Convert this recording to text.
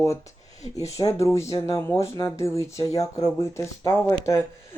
І ще, друзі, нам можна дивитися, як робити, ставити.